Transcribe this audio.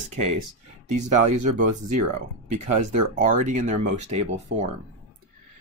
Case, these values are both 0 because they're already in their most stable form.